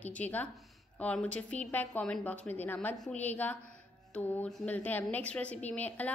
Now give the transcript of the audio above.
कीजिएगा और मुझे feedback comment box में देना मत भूलिएगा। तो मिलते हैं अब नेक्स्ट रेसिपी में। अल्लाह।